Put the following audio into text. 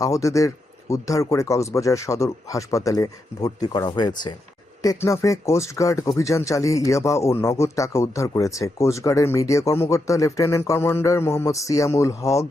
আহতদের উদ্ধার করে কক্সবাজার সদর হাসপাতালে ভর্তি করা হয়েছে। টেকনাফে কোস্টগার্ড অভিযান চালিয়ে ইয়াবা ও নগদ টাকা উদ্ধার করেছে। কোস্টগার্ডের মিডিয়া কর্মকর্তা লেফটেন্যান্ট কমান্ডার মোহাম্মদ সিয়ামুল হক